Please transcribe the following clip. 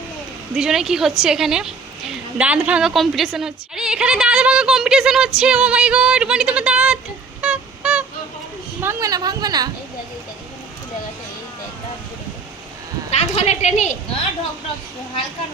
দুজনে কি হচ্ছে এখানে? দাঁত ভাঙা কম্পিটিশন হচ্ছে। আরে এখানে দাঁত ভাঙা কম্পিটিশন হচ্ছে। ও মাই গড, মানে তোমার দাঁত ভাঙবে না, ভাঙবে না। দাঁত হলে টেনি। হালকা।